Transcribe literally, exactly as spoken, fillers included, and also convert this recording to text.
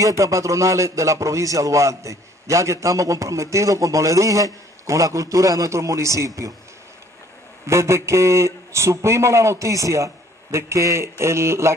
Fiestas patronales de la provincia de Duarte, ya que estamos comprometidos, como le dije, con la cultura de nuestro municipio. Desde que supimos la noticia de que el, la